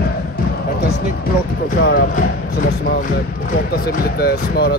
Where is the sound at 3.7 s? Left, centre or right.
Left.